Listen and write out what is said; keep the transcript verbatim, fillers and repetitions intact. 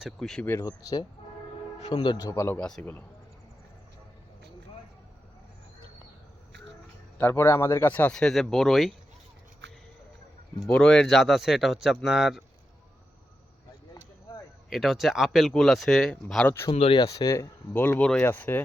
কুশি বের হচ্ছে, সুন্দর ঝোপালো গাছ এগুলো। তারপরে আমাদের কাছে আছে যে বড়ই, বড়ইয়ের জাত আছে, এটা হচ্ছে আপনার, এটা হচ্ছে আপেল কুল আছে, ভারত সুন্দরী আছে, বোল বড়ই আছে।